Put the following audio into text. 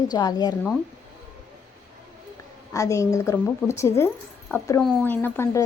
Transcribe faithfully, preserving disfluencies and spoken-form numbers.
ஜாலியாக இருந்தோம். அது எங்களுக்கு ரொம்ப பிடிச்சிது. அப்புறம் என்ன பண்ணுறது?